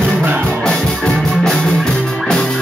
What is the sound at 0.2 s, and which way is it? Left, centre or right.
Music, right.